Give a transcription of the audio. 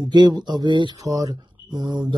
Give away for the.